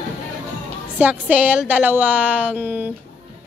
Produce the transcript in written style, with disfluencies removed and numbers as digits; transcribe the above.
Si Axel, dalawang.